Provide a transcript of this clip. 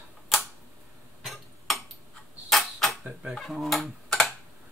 Set that back on.